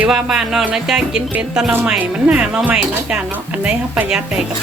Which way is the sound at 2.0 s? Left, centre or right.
Right.